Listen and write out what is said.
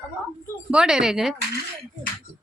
ಬೋಡೇರೆಗ್.